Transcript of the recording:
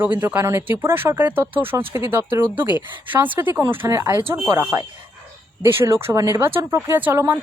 রবীন্দ্র কাননে ত্রিপুরা সরকারের তথ্য ও সংস্কৃতি দপ্তরের উদ্যোগে সাংস্কৃতিক অনুষ্ঠানের আয়োজন করা হয়। দেশের লোকসভা নির্বাচন প্রক্রিয়া চলমান।